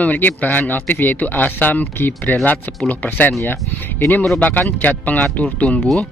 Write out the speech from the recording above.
Memiliki bahan aktif yaitu asam gibrelat 10% ya. Ini merupakan zat pengatur tumbuh.